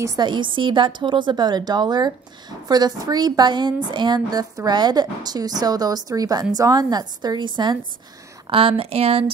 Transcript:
That you see, that totals about $1. For the 3 buttons and the thread to sew those 3 buttons on, that's 30 cents. And